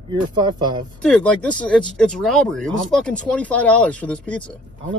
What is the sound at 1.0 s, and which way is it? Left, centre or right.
Speech, centre.